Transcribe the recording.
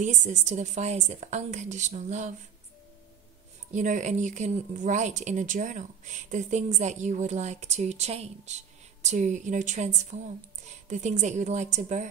Releases to the fires of unconditional love. And you can write in a journal the things that you would like to change, to transform, the things that you would like to burn.